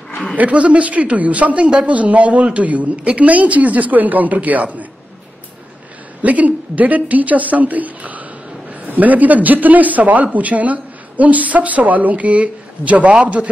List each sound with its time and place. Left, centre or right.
0.4 s speech: right
6.2 s speech: right